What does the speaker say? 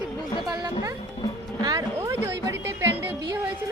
বুঝতে পারলাম না। আর ওই যে ওই বাড়িতে প্যান্ডেল বিয়ে হয়েছিল।